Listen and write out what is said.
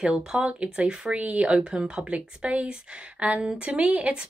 Hill Park. It's a free open public space, and to me it's